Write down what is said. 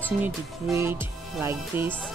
Continue the braid like this.